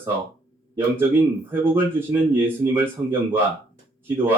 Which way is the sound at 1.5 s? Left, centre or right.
Centre.